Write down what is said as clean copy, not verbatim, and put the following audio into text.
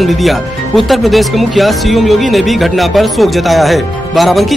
भी दिया। उत्तर प्रदेश के मुखिया सीएम योगी ने भी घटना पर शोक जताया है। बाराबंकी।